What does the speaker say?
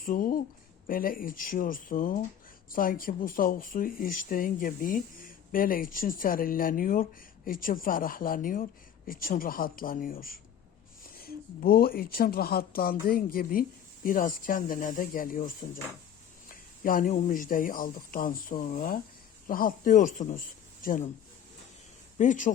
Su böyle içiyorsun. Sanki bu soğuk suyu içtiğin gibi böyle için serinleniyor, için ferahlanıyor, için rahatlanıyor. Bu için rahatlandığın gibi biraz kendine de geliyorsun canım. Yani o müjdeyi aldıktan sonra rahatlıyorsunuz canım. Birçok